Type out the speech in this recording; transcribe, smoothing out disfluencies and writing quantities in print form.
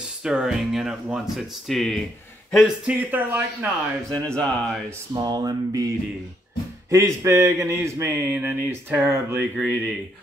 Stirring, and at once it's tea. His teeth are like knives and his eyes small and beady. He's big and he's mean and he's terribly greedy.